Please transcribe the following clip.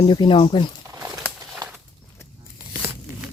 อยู่พี่น้องเพิ่น